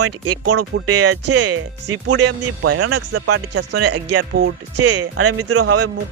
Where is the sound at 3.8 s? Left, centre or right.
Right.